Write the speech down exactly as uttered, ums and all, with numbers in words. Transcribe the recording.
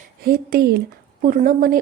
हे तेल पूर्णपणे.